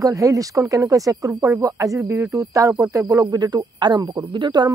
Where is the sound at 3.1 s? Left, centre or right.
Right.